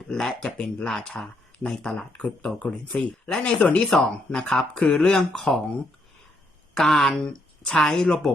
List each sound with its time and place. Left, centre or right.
0.1 s speech: centre
6.7 s speech: centre